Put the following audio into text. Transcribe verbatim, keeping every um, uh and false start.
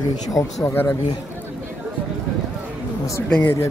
Shops वगैरह भी है, सिटिंग एरिया।